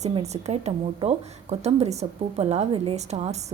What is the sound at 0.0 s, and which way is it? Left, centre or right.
A woman's voice, right.